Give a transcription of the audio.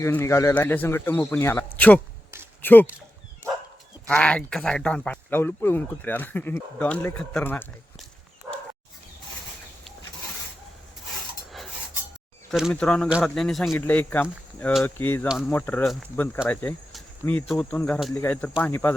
घेऊन निघालेला आहे. संग टमू पण याला. छो छो, हाय कसा आहे डॉन? पाट लावलं पळवून कुत्र्याला. डॉन लय खतरनाक आहे. तर मित्रांनो, घरातल्यांनी सांगितलं एक काम की जाऊन मोटर बंद करायचे. मी इथं होतून घरातली काय तर पाणी पाज.